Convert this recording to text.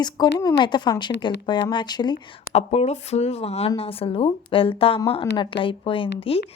తీసుకొని మేమైతే ఫంక్షన్కి వెళ్ళిపోయాము. యాక్చువల్లీ అప్పుడు ఫుల్ వాన, అసలు వెళ్తామా అన్నట్లు అయిపోయింది.